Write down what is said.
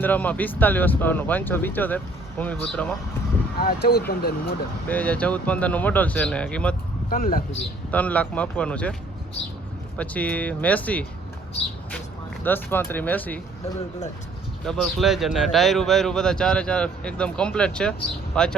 મહિન્દ્રામાં 45 horse પાવરનું 575 ભૂમિપુત્રમાં. આ 14-15નું model. 2014-15નું model છે ને કિંમત? 3 લાખ રૂપિયા. 3 લાખમાં આપવાનું છે. પછી Massey 1035 Massey. Double clutch. Double clutch અને ટાયરું બાયરું બધા ચારે ચાર એકદમ કમ્પ્લીટ છે પાછળ.